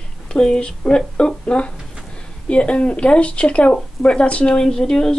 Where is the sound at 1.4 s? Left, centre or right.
Left.